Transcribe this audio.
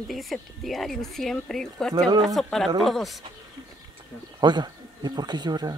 Dice diario siempre, un fuerte abrazo para todos. Oiga, ¿y por qué llora?